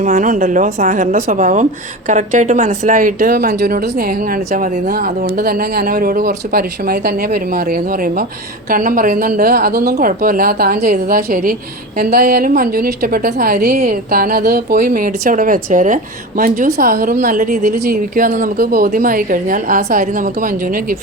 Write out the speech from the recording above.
തീരുമാനമുണ്ടല്ലോ, സാഹറിന്റെ സ്വഭാവം കറക്റ്റായിട്ട് മനസ്സിലായിട്ട് മഞ്ജുവിനോട് സ്നേഹം കാണിച്ചാൽ മതിയെന്ന്. അതുകൊണ്ട് തന്നെ ഞാൻ അവരോട് കുറച്ച് പരുഷമായി തന്നെ പെരുമാറിയെന്ന് പറയുമ്പോൾ കണ്ണൻ പറയുന്നുണ്ട്, അതൊന്നും കുഴപ്പമില്ല, താൻ ചെയ്തതാ ശരി. എന്തായാലും മഞ്ജുവിന് ഇഷ്ടപ്പെട്ട സാരി താനത് പോയി മേടിച്ചവിടെ വെച്ചേര്. മഞ്ജുവും സാഹറും നല്ല രീതിയിൽ ജീവിക്കുക എന്ന് നമുക്ക് ബോധ്യമായി കഴിഞ്ഞാൽ ആ സാരി നമുക്ക് മഞ്ജുവിന് ഗിഫ്റ്റ്.